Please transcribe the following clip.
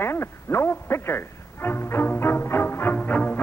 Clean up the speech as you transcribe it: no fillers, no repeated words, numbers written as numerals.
And no pictures.